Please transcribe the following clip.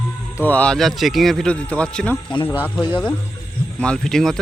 তো আজ আর চেকিংয়ের ভিডিও দিতে পারছি না, অনেক রাত হয়ে যাবে মাল ফিটিং হতে।